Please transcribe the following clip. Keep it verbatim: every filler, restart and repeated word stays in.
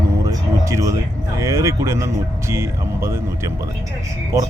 നൂറ്, നൂറ്റി ഇരുപത്, ഏറെ കൂടി എന്നാൽ നൂറ്റി അമ്പത്, നൂറ്റി അമ്പത്. പുറത്ത്.